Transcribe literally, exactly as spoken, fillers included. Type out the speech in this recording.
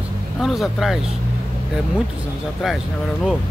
Anos atrás, é, muitos anos atrás, né, eu era novo.